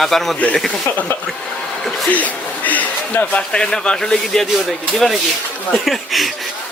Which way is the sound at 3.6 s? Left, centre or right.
Centre.